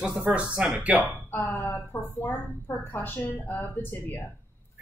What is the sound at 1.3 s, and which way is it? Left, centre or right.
A woman's voice, left.